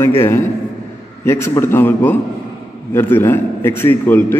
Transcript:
இங்கே எக்ஸ் மட்டும் நான் இப்போது எடுத்துக்கிறேன். X equal to.